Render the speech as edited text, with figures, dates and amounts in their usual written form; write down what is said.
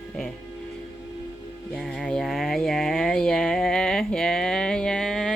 นี่ อย่าอย่าอย่าอย่าอย่าอย่า